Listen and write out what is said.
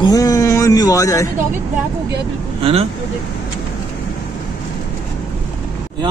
आवाज आए, ब्लैक हो गया बिल्कुल, है ना।